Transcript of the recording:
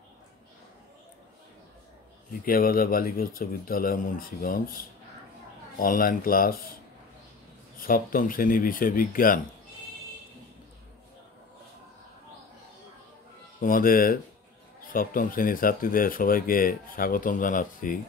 রিকিয়াবাজার বালিকা উচ্চ বিদ্যালয়, মুন্সিগঞ্জ। অনলাইন ক্লাস, সপ্তম শ্রেণী বিষয় বিজ্ঞান। তোমাদের সপ্তম শ্রেণীর ছাত্রীদের সবাইকে স্বাগতম জানাচ্ছি।